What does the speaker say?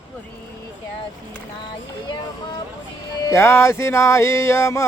पुरी त्यासी नाही यमपुरी. त्यासी नाही यम.